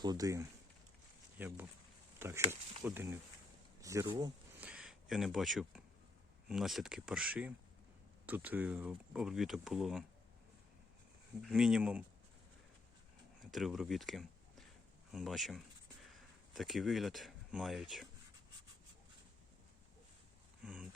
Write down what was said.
Плоди. Я так, зараз один зірву. Я не бачу наслідки парші. Тут обробіток було мінімум три обробітки. Бачимо, такий вигляд мають.